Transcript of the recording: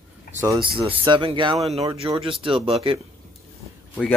So this is a 7-gallon North Georgia steel bucket. We